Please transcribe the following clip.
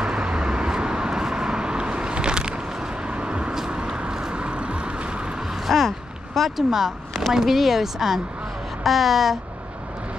Ah, warte mal, mein Video ist an.